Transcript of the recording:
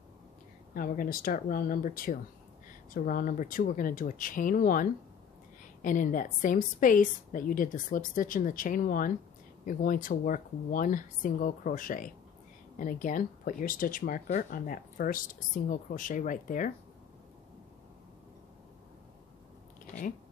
Now we're going to start round number 2. So round number 2, we're going to do a chain 1, and in that same space that you did the slip stitch in the chain 1, you're going to work 1 single crochet. And again, put your stitch marker on that first single crochet right there. Okay.